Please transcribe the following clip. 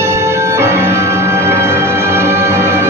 (no speech)